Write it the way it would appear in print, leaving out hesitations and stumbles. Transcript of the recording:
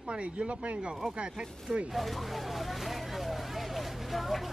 Money, you love mango. Okay, take three.